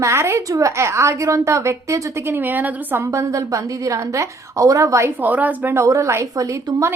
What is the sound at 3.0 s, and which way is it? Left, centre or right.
Speech, right.